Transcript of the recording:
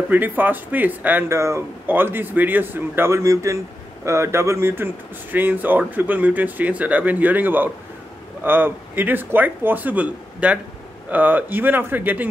Pretty fast pace, and all these various double mutant strains or triple mutant strains that I've been hearing about, it is quite possible that even after getting